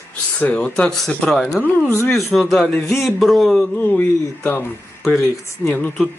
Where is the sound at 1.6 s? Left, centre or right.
Centre.